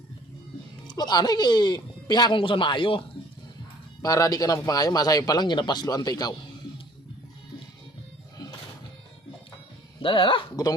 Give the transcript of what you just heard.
Lot anay kay pihakon ko sa maayo. Para di ka na magpangayo, masayo pa lang, ginapasloan ta ikaw. Dali na. Gutom.